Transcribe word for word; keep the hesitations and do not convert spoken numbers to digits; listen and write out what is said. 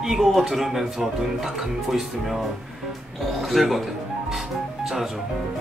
이거 들으면서 눈 딱 감고 있으면 푹 잘 것 같아. 푹 자죠.